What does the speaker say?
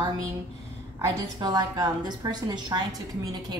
Charming. I just feel like this person is trying to communicate.